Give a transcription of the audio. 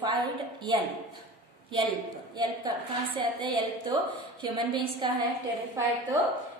Yelp, Yelp, Yelp कहाँ से आता है? येल्प तो ह्यूमन बींग्स का है, टेरिफाइड तो।